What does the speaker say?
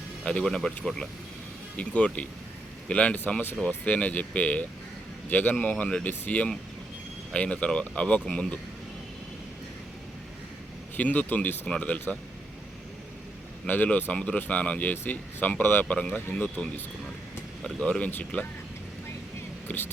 అది కూడా నేను పట్టించుకోవట్లే. ఇంకోటి, ఇలాంటి సమస్యలు వస్తేనే చెప్పే జగన్మోహన్ రెడ్డి సీఎం అయిన తర్వాత అవ్వకముందు హిందుత్వం తీసుకున్నాడు తెలుసా? నదిలో సముద్ర స్నానం చేసి సంప్రదాయపరంగా హిందుత్వం తీసుకున్నాడు. మరి గౌరవించిట్లా?